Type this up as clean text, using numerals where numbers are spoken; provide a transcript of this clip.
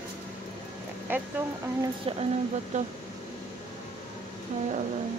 Etong ano sa ano ba to? Ay,